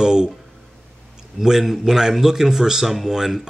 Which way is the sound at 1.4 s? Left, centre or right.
Centre.